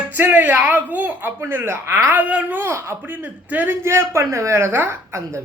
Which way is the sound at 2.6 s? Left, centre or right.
Right.